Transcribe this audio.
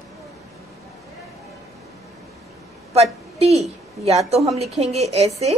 पट्टी, या तो हम लिखेंगे ऐसे।